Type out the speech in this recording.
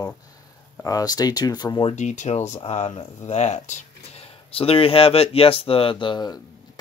Stay tuned for more details on that. So there you have it. Yes, the